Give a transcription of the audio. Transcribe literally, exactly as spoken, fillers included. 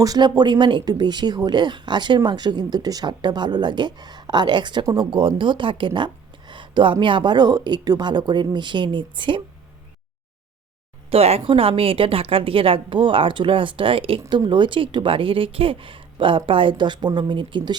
মশলা পরিমাণ একটু বেশি হলে হাঁসের মাংস কিন্তু একটু স্বাদটা ভালো লাগে আর এক্সট্রা কোনো গন্ধ থাকে না। তো আমি আবারও একটু ভালো করে মিশিয়ে নিচ্ছি। তো এখন আমি এটা ঢাকা দিয়ে রাখবো আর চুলার আঁচটা একদম লোয়েচে একটু বাড়িয়ে রেখে প্রায় দশ পনেরো মিনিট কিন্তু।